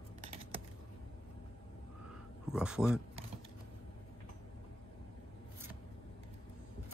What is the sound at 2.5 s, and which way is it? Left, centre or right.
Speech, centre.